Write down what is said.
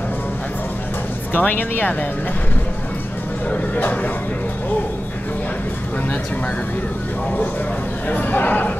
It's going in the oven. And that's your margarita.